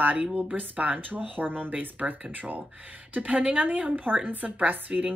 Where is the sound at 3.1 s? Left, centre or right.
Right.